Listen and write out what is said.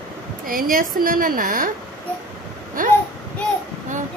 ఏం చేస్తున్నానన్నా?